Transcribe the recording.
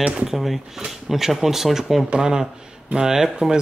Época, velho. Não tinha condição de comprar na época, mas.